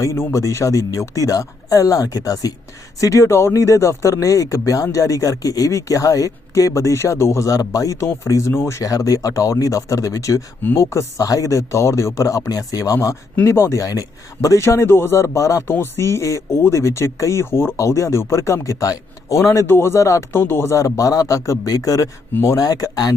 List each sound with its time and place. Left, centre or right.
0.0 s speech: left
8.8 s speech: left
13.4 s speech: left
14.6 s speech: left
20.3 s speech: left